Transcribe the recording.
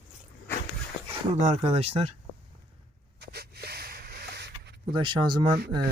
Şurada arkadaşlar. Bu da şanzıman.